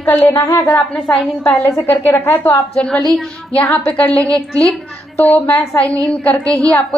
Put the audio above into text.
कर लेना है। अगर आपने साइन इन पहले से करके रखा है तो आप जनरली यहाँ पे कर लेंगे क्लिक। तो मैं साइन इन करके ही आपको।